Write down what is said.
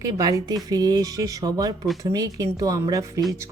বাড়িতে ফিরে এসে সবার প্রথমেই কিন্তু আমরা ফ্রিজ।